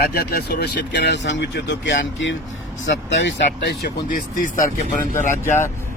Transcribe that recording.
राज्यातल्या सर्व शेतकऱ्यांना सांगू इच्छितो की आणखी 27, 28, 29, 30 तारखेपर्यंत राज्यात.